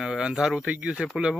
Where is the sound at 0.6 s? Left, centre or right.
Right.